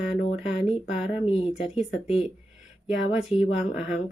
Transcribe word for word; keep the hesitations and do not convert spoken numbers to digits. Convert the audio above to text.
โนทานิปารมีหิจทิสติ ยาวชีวังอหัง